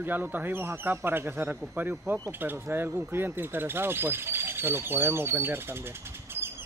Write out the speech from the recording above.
Ya lo trajimos acá para que se recupere un poco, pero si hay algún cliente interesado, pues se lo podemos vender también.